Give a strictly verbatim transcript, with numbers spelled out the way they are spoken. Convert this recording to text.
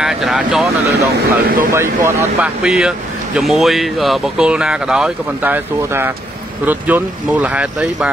ចរាចរណ៍នៅលើដងផ្លូវទោះបីគាត់អត់ប៉ះពៀជាមួយបុគ្គលណាក៏ដោយក៏ប៉ុន្តែសួរថារថយន្តមូលហេតុអីបាន។